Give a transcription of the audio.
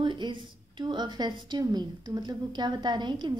Is to a festive meal. तो मतलब वो क्या बता रहे हैं कि